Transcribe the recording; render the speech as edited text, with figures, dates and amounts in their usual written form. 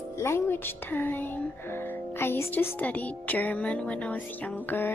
Language time! I used to study German when I was younger.